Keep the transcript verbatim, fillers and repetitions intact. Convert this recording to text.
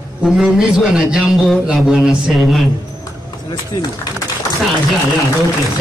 Umeumizwa na jambo la Bwana Selemani. Celestini. Sawa, ya, ya, okay.